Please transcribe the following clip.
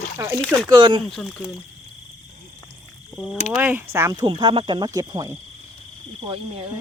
อันนี้ส่วนเกิน ส่วนเกิน โอ้ย3 ทุ่มพามากันมาเก็บหอย อีพออีแม่เอ้ย